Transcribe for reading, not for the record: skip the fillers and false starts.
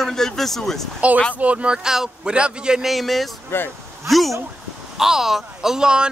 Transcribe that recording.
Davisowitz. Oh, it's Lord Merc L. Whatever your name is, right. You are a law.